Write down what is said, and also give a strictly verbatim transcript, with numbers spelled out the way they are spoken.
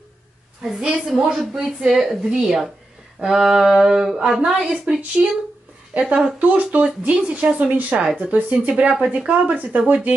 Здесь может быть две. Одна из причин — это то, что день сейчас уменьшается. То есть с сентября по декабрь световой день.